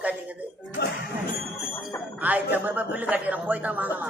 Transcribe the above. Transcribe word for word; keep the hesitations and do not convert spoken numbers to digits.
கட்டிக்குது. ஆயிரத்தி ஐம்பது ரூபாய் பில்லு கட்டிக்கிறேன், போய் தான் வாங்கலாம்.